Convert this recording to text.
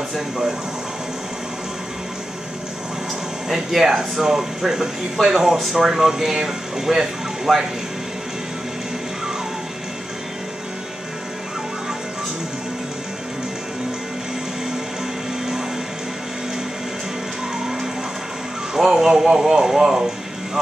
In, but and yeah, so but you play the whole story mode game with Lightning. Whoa, whoa, whoa, whoa, whoa.